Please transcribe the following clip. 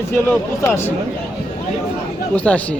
হলো 85। 85।